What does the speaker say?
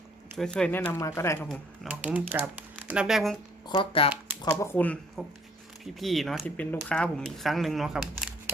ช่วยแนะนำมาก็ได้ครับผมเนาะผมกราบอันดับแรกผมขอกราบขอบพระคุณพวก พี่ๆเนาะที่เป็นลูกค้าผมอีกครั้งหนึ่งเนาะครับ